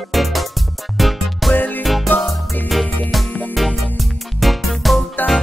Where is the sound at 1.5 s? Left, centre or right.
Left.